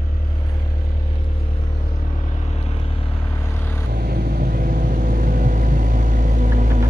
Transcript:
(no speech)